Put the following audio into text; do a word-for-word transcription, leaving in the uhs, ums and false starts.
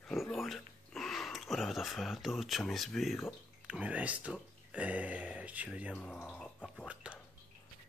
Allora, ora vado a fare la doccia, mi sbrigo, mi vesto e ci vediamo a porta.